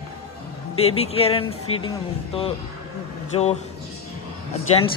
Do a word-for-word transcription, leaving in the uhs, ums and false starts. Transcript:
Baby care and feeding room, तो जो gents.